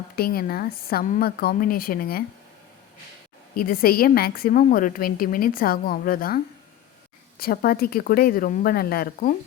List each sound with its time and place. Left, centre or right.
0.2 s a woman's voice: left
3.5 s a woman's voice: left